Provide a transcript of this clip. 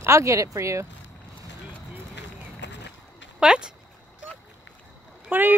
I'll get it for you. What? What are you